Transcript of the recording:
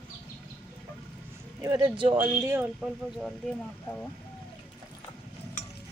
এবারে জল দিয়ে, অল্প অল্প জল দিয়ে মাখাবো।